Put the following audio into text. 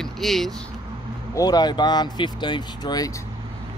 Is Autobarn, 15th Street.